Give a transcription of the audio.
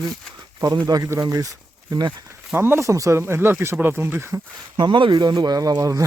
പറഞ്ഞിതാക്കി തരാം ഗൈസ്. പിന്നെ നമ്മുടെ സംസാരം എല്ലാവർക്കും ഇഷ്ടപ്പെടാത്തതുകൊണ്ട് നമ്മുടെ വീഡിയോ കൊണ്ട് വൈറലാവാറില്ല.